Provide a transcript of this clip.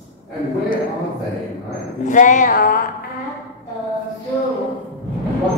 And where are they, right? They are at the zoo. And what